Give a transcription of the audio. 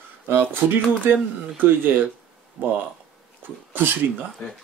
구리로 된 그 이제 뭐 구슬인가? 네.